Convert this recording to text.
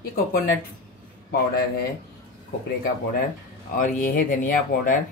ये coconut powder है, खोपरे का पाउडर, और ये है धनिया पाउडर।